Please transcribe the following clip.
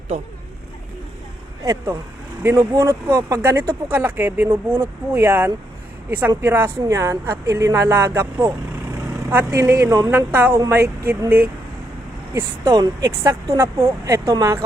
Ito. Ito. Binubunot po. Pag ganito po kalaki, binubunot po yan, isang piraso niyan at ilinalaga po. At iniinom ng taong may kidney stone. Eksakto na po ito, mga.